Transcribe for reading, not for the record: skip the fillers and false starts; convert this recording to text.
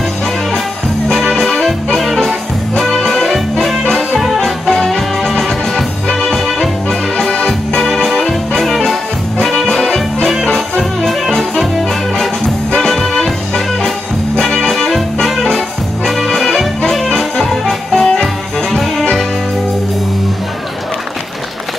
(no speech)